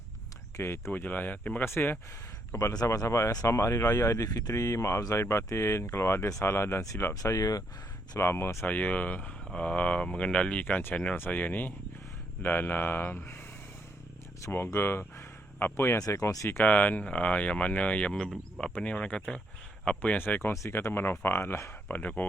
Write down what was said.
Okey, itu je lah ya. Terima kasih ya kepada sahabat-sahabat ya. Selamat Hari Raya Aidilfitri. Maaf zahir batin kalau ada salah dan silap saya selama saya mengendalikan channel saya ni. Dan semoga apa yang saya kongsikan, yang mana yang apa ni orang kata, apa yang saya kongsikan tu bermanfaat lah pada korang.